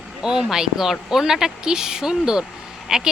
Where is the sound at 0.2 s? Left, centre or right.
Centre.